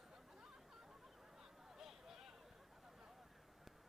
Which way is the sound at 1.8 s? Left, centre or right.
Centre.